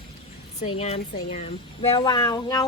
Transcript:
สวยงามสวยงาม แวววาวเงา